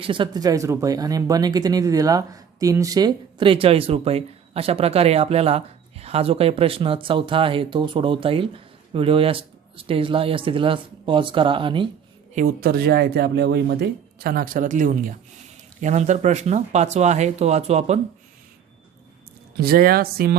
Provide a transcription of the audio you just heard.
147 रुपये आणि बने किती निधी दिला? 343 रुपये. अशा प्रकारे आपल्याला हा जो काही प्रश्न चौथा आहे तो सोडवता येईल. व्हिडिओ या स्टेजला, या स्थितीला पॉज करा आणि हे उत्तर जे आहे ते आपल्या वहीमध्ये छान अक्षरात लिहून घ्या. यानंतर प्रश्न पाचवा आहे, तो वाचू आपण. जया सीमा.